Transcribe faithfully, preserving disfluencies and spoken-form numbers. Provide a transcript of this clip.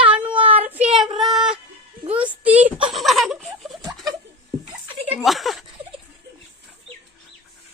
জানোয়ার ফেবরা গুস্তি। मा?